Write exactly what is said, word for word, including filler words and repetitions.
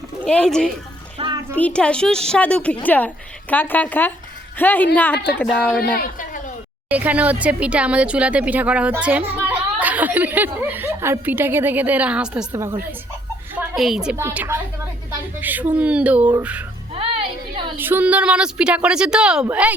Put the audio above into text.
এই যে পিঠা, সুস্বাদু পিঠা, খা খা খা। এই না, তোকে দেওয়া হবে না। এখানে হচ্ছে পিঠা, আমাদের চুলাতে পিঠা করা হচ্ছে। আর পিঠা খেতে খেতে এরা হাসতে হাসতে পাগল হয়েছে। এই যে পিঠা, সুন্দর সুন্দর মানুষ পিঠা করেছে তো। এই।